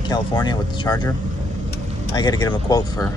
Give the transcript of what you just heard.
California with the Charger. I got to get him a quote for